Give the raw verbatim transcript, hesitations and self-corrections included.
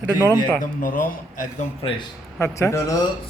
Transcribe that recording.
এটা নরমটা? একদম নরম, একদম ফ্রেশ। আচ্ছা। এটা হলো।